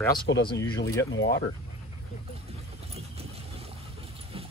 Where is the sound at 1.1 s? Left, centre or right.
Left.